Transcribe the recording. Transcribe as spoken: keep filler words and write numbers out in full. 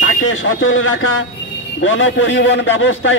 তাকে সচল রাখা, গণপরিবহন ব্যবস্থায়।